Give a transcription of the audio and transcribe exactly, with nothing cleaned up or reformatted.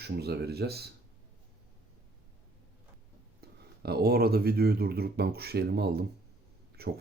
Kuşumuza vereceğiz. Ha, o arada videoyu durdurup ben kuşu elime aldım. Çok.